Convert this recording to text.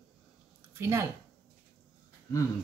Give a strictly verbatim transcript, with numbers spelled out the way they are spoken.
Final. Mm.